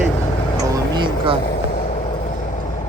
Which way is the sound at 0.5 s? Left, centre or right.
Centre.